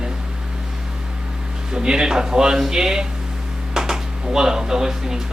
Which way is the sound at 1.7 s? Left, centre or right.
Centre.